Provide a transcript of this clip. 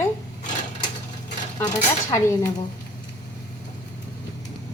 আটাটা ছাড়িয়ে নেব।